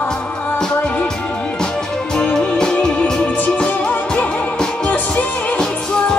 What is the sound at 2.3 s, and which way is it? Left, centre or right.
Music, centre.